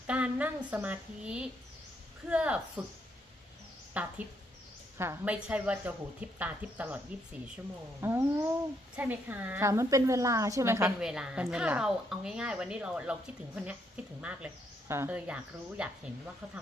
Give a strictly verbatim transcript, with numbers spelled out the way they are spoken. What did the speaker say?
การนั่งสมาธิเพื่อฝึกตาทิพย์ ค่ะ ไม่ใช่ว่าจะหูทิพย์ตาทิพย์ตลอด ยี่สิบสี่ ชั่วโมง อ๋อ ใช่ไหมคะ ค่ะ มันเป็นเวลาใช่ไหมคะ มันเป็นเวลา เป็นเวลา ถ้าเราเอาง่ายๆ วันนี้เราเราคิดถึงคนเนี้ยคิดถึงมากเลย ค่ะ เอออยากรู้อยากเห็นว่าเขาทำ